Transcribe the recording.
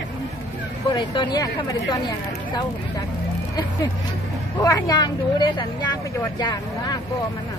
บ่ได้ตอนนี้ถ้าไม่ได้ตอนนี้เศร้าผมจัก เพราะว่ายางดูเด้สันยางประโยชน์อย่างนะก็มันอ่ะ